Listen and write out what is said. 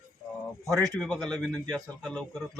Forest विभागाला विनंती असेल का लवकरात.